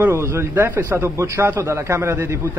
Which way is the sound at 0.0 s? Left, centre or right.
Right.